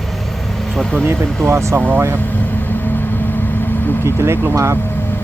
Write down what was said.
ส่วนตัวนี้เป็นตัว 200 ครับ ลูกกีจะเล็กลงมาครับ